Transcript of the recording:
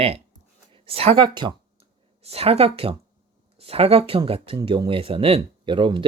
사각형, 사각형, 사각형 같은 경우에서는 여러분들.